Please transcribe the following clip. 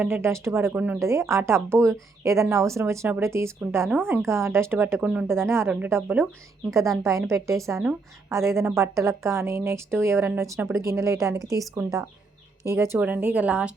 అంటే డస్ట్ పడకుండా ఉంటుంది. ఆ టబ్బు ఏదన్నా అవసరం వచ్చినప్పుడే తీసుకుంటాను, ఇంకా డస్ట్ పట్టకుండా ఉంటుందని ఆ రెండు టబ్బులు ఇంకా దానిపైన పెట్టేశాను. అదేదైనా బట్టలకు కానీ నెక్స్ట్ ఎవరన్నా వచ్చినప్పుడు గిన్నెలు వేయటానికి తీసుకుంటా. ఇక చూడండి, ఇక లాస్ట్.